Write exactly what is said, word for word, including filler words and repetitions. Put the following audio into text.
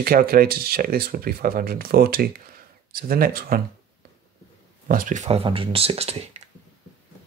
Your calculator to check this would be five hundred and forty, so the next one must be five hundred and sixty.